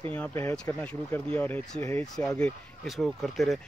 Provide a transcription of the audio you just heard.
यहाँ पे हैच करना शुरू कर दिया और हैच से आगे इसको करते रहे।